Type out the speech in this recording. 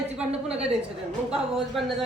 भांडणं पुन्हा गड्यांच्या, मग भाऊ भावाची भांडणं.